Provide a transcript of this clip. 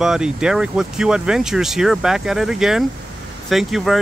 Buddy Derek with Q Adventures here, back at it again. Thank you very